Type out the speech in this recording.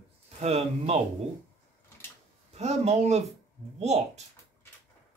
Per mole? Per mole of what?